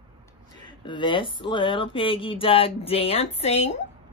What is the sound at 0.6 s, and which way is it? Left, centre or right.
Speech, centre.